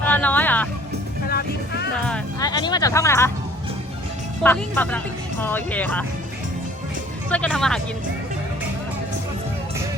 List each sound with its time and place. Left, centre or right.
0.0 s vehicle: centre
1.3 s vehicle: left
2.0 s music: centre
2.5 s speech: centre
4.4 s speech: centre
7.3 s speech: centre